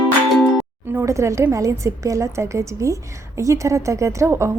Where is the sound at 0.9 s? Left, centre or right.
Right.